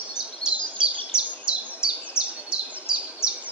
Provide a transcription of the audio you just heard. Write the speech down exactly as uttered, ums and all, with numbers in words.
(no speech)